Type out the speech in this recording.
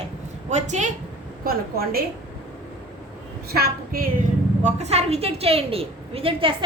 వచ్చి కొనుక్కోండి. షాప్కి ఒక్కసారి విజిట్ చేయండి. విజిట్ చేస్తే.